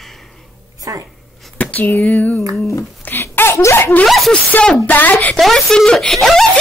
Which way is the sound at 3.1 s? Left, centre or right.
Left.